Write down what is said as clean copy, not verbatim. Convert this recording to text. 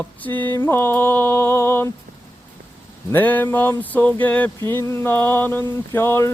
작지만 내 맘속에 빛나는 별.